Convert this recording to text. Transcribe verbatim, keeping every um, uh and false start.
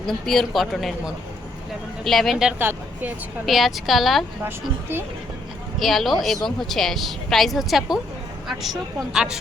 একদম পিওর কটনের মধ্যে। ল্যাভেন্ডার কালার, পেঁয়াজ কালার, বাসন্তী, ইয়েলো এবং হচ্ছে অ্যাশ। প্রাইস হচ্ছে আপু আটশো পঞ্চাশ। আটশো।